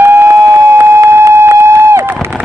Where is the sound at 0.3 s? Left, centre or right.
Right.